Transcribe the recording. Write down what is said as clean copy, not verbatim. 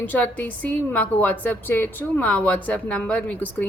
Shot తీసి మాకు WhatsApp చేయొచ్చు. మా వాట్సాప్ నంబర్ మీకు స్క్రీన్.